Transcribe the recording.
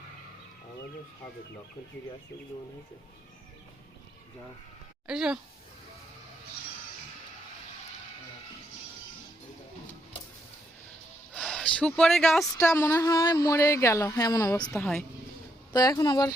আমাদের সাবেক লক্ষণ ফিরে আসছে বলে মনে হয়েছে। যা। এসো। সুপারি গাছটা মনে হয় মরে গেল, এমন অবস্থা হয়। তো এখন আবার।